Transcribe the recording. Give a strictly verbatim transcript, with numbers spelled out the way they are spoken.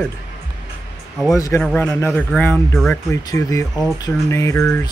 I was gonna run another ground directly to the alternator's.